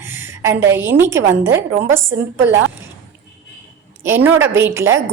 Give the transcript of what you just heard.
And இன்னைக்கு வந்து ரொம்ப சிம்பிளாக என்னோட வீட்டில்.